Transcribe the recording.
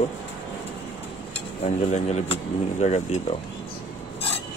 Angle অ্যাঙ্গেলে বিভিন্ন জায়গায় দিয়ে দাও।